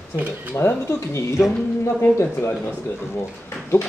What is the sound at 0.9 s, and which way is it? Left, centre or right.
Speech, left.